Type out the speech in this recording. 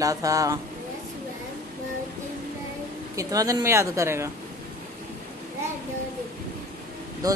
था। कितना दिन में याद करेगा? 2।